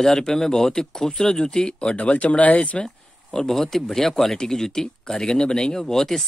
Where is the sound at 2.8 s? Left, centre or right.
Centre.